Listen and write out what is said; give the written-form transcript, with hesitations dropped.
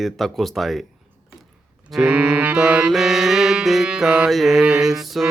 తక్కువ స్థాయి. చింతలేదిక యేసు.